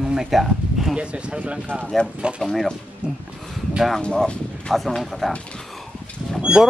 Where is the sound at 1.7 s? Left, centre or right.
Right.